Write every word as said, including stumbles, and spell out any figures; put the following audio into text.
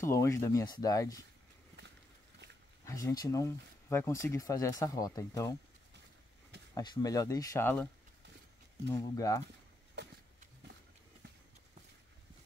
Longe da minha cidade, a gente não vai conseguir fazer essa rota, então acho melhor deixá-la num lugar.